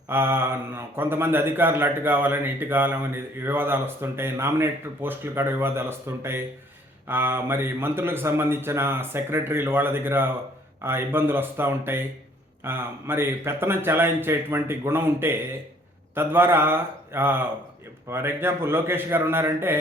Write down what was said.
కొంతమంది అధికారులు అటు కావాలని ఇటు కావాలని వివాదాలు వస్తుంటాయి. నామినేటెడ్ పోస్టులు కాడ వివాదాలు వస్తుంటాయి. మరి మంత్రులకు సంబంధించిన సెక్రటరీలు వాళ్ళ దగ్గర ఇబ్బందులు వస్తూ ఉంటాయి. మరి పెత్తనం చెలాయించేటువంటి గుణం ఉంటే తద్వారా ఫర్ ఎగ్జాంపుల్ లోకేష్ గారు ఉన్నారంటే.